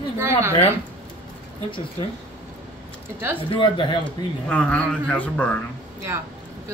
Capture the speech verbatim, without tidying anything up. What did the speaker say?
Not bad. Interesting. It does. I do have the jalapeno. Uh-huh, it has a burn. Yeah.